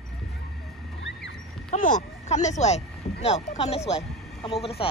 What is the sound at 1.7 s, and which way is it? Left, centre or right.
Speech, left.